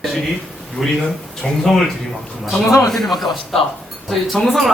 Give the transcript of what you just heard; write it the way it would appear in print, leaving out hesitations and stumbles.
확실히 요리는 정성을 들인 만큼 맛이 정성을 들일 만큼 맛있다. 저희 정성을.